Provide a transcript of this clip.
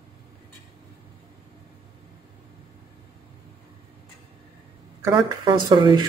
Current transfer ratio.